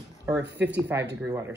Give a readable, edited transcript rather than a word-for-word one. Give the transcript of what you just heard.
Or 55 degree water.